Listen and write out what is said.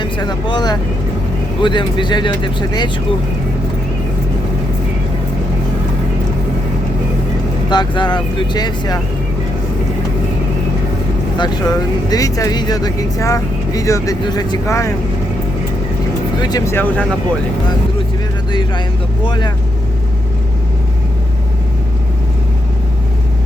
На поле, будемо підживлювати пшеничку. Так, зараз включився. Так що дивіться відео до кінця, відео буде дуже цікавим. Включимося вже на полі. Так, друзі, ми вже доїжджаємо до поля.